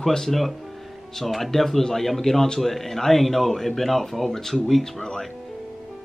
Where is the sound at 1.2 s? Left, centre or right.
Centre.